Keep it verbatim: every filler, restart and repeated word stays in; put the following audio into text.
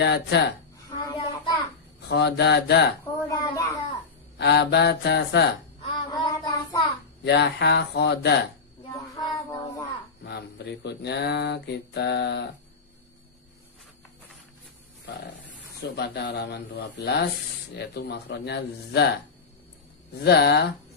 Hadata. Hadata. Khodada. Khodada. Abatasa. Abatasa. Jaha khoda. Jaha khoda. Nah, berikutnya kita masuk pada halaman dua belas, yaitu makhrajnya za. Za.